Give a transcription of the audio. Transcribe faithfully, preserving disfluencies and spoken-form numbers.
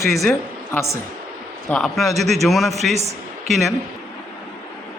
ফ্রিজে আছে। তো আপনারা যদি যমুনা ফ্রিজ কিনেন।